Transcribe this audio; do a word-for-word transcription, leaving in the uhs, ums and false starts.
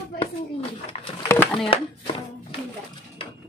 Ano yan?